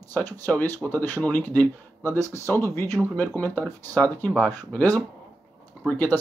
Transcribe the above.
Site oficial esse que eu vou estar deixando o link dele na descrição do vídeo e no primeiro comentário fixado aqui embaixo, beleza? Porque está